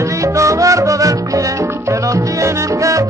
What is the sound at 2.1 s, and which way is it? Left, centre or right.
Salsa music, right.